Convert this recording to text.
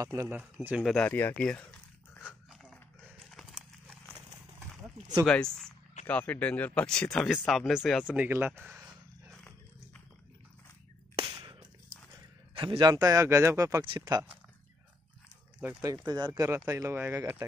ना जिम्मेदारी आ गया। सो गाइस काफ़ी डेंजर पक्षी था, अभी सामने से यहाँ से निकला। अभी जानता है यार गजब का पक्षी था, लगता है इंतजार कर रहा था ये लोग आएगा अटैक।